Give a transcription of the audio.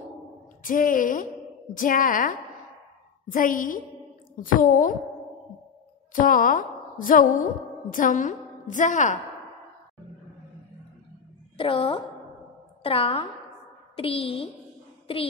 झे, झ्या, झै, झो, झॉ, झौ, झम, झः. त्र, त्रा, त्री, त्री.